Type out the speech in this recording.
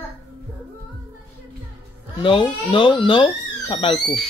No, no, no. Pa ba l kou.